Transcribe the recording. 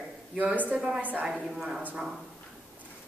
You always stood by my side even when I was wrong.